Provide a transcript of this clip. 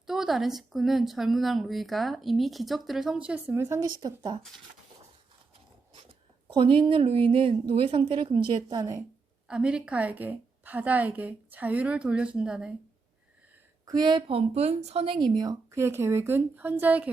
또 다른 식구는 젊은 왕 루이가 이미 기적들을 성취했음을 상기시켰다. 권위 있는 루이는 노예 상태를 금지했다네. 아메리카에게, 바다에게 자유를 돌려준다네. 그의 법은 선행이며 그의 계획은 현자의